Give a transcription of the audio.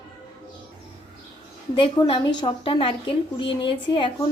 দেখুন, আমি সবটা নারকেল কুড়িয়ে নিয়েছি। এখন